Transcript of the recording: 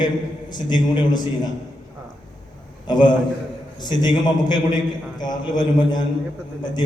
സിദ്ദീഖും കൂടെയുള്ള സീനാണ്. അപ്പോൾ സിദ്ദീഖും മമ്മൂക്കയും കൂടി കാറിൽ വരുമ്പോൾ ഞാൻ മദ്യ.